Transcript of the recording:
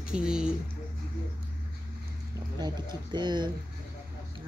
Keladi kita.